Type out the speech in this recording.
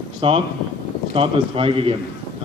Start. Start ist freigegeben.